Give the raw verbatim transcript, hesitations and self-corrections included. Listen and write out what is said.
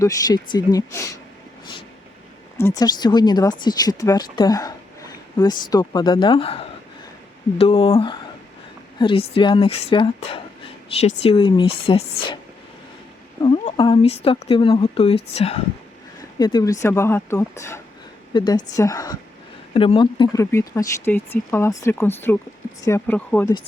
Дощі ці дні. І це ж сьогодні двадцять четверте листопада, да? До Різдвяних свят ще цілий місяць. Ну, а місто активно готується. Я дивлюся, багато от ведеться ремонтних робіт, бачите, і цей палац реконструкція проходить.